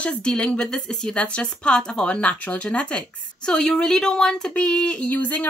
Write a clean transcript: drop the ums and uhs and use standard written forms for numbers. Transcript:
Just dealing with this issue that's just part of our natural genetics. So you really don't want to be using a